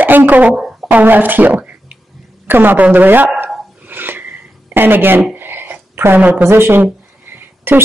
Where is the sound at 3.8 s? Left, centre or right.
Right.